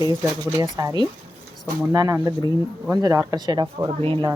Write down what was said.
லேஸில் இருக்கக்கூடிய சாரீ. ஸோ முந்தானை வந்து க்ரீன், கொஞ்சம் darker shade of ஒரு க்ரீனில்.